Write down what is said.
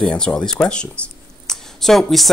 To answer all these questions. So we set